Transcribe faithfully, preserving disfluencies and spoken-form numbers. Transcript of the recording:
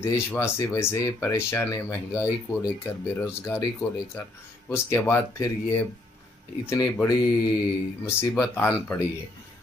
देशवासी वैसे ही परेशान है महंगाई को लेकर, बेरोज़गारी को लेकर, उसके बाद फिर ये इतनी बड़ी मुसीबत आन पड़ी है।